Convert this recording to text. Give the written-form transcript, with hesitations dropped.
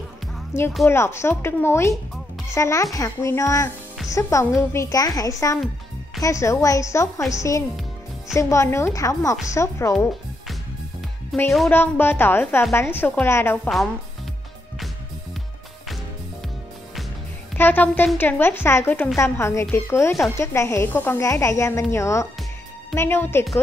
Như cua lột sốt trứng muối, salad hạt quinoa, súp bào ngư vi cá hải sâm, heo sữa quay sốt hoisin, sườn bò nướng thảo mộc sốt rượu, mì udon bơ tỏi và bánh sô-cô-la đậu phộng. Theo thông tin trên website của Trung tâm Hội nghị tiệc cưới tổ chức đại hỷ của con gái đại gia Minh Nhựa, menu tiệc cưới.